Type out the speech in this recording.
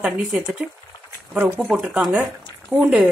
தண்ணி சேர்த்துட்டு அப்புறம் உப்பு போட்டிருக்காங்க. பூண்டு.